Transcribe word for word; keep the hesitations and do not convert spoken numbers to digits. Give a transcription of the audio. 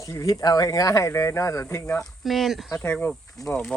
ชีวิตเอาง่ายๆเลยเนาะสนทิกเนาะ แม่น ถ้าแทงบ่บ่